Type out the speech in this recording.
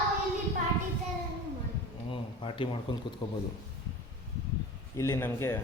ಇಲ್ಲಿ ಪಾರ್ಟಿ ಥರನೂ ಮಾಡ್ಬೋದು. ಹ್ಞೂ, ಪಾರ್ಟಿ ಮಾಡ್ಕೊಂಡು ಕೂತ್ಕೋಬೋದು. ಇಲ್ಲಿ ನಮಗೆ.